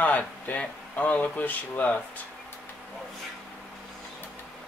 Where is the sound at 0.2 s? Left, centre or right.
Left.